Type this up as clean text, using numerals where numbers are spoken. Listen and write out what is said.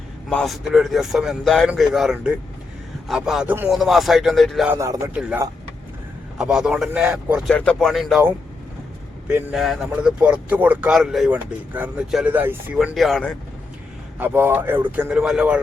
മാസത്തിലൊരു ദിവസം എന്തായാലും കഴുകാറുണ്ട്. അപ്പോൾ അത് 3 മാസമായിട്ട് എന്തായിട്ടില്ല, നടന്നിട്ടില്ല. അപ്പോൾ അതുകൊണ്ട് തന്നെ കുറച്ചേരത്തെ പണി ഉണ്ടാവും. പിന്നെ നമ്മളിത് പുറത്ത് കൊടുക്കാറില്ല ഈ വണ്ടി. കാരണം എന്ന് വെച്ചാൽ ഇത് IC വണ്ടിയാണ്. അപ്പോൾ എവിടേക്കെങ്കിലും വല്ല വെള്ളം